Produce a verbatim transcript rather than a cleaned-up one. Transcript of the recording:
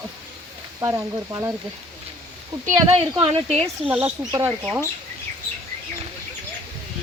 பாரு, அங்கே ஒரு பழம் இருக்குது. குட்டியாக தான் இருக்கும், ஆனால் டேஸ்ட் நல்லா சூப்பராக இருக்கும்.